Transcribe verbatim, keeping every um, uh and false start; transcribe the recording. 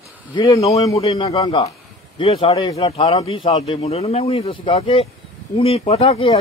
जेह्ड़े नमें मुंडे में गलांगा, जेह्ड़े साढ़े इसलै ठारां बीह् साल दे मुंडे न, में उ'नेंगी दसगा कि उ'नेंगी पता केह् ऐ।